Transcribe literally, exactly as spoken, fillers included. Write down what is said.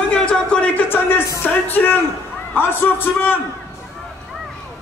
윤석열 정권이 끝장낼지는 알 수 없지만.